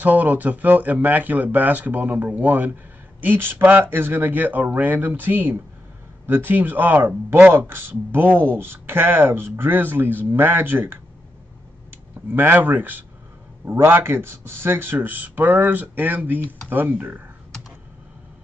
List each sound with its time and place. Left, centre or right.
0.0 s speech: right
12.3 s speech: right